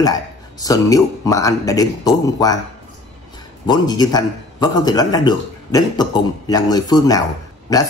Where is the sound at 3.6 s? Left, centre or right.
Centre.